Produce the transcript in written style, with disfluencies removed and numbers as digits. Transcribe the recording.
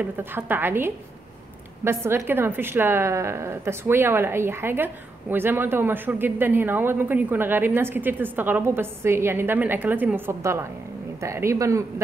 اللي بتتحط عليه بس، غير كده مفيش لا تسوية ولا اي حاجة. وزي ما قلت هو مشهور جدا هنا، هو ممكن يكون غريب، ناس كتير تستغربه، بس يعني ده من اكلاتي المفضلة، يعني تقريبا.